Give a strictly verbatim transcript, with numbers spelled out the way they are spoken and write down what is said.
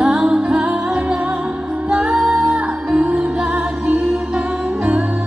Kadang tak mudah dimengerti.